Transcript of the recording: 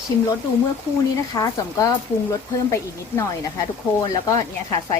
ชิมรสดูเมื่อครู่นี้นะคะจอมก็ปรุงรสเพิ่มไปอีกนิดหน่อยนะคะ ทุกคนแล้วก็เนี่ยค่ะใส่